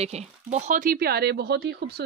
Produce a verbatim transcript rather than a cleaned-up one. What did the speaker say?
देखें, बहुत ही प्यारे, बहुत ही खूबसूरत।